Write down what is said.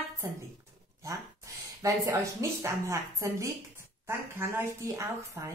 Herzen liegt. Ja? Wenn sie euch nicht am Herzen liegt, dann kann euch die auch fallen.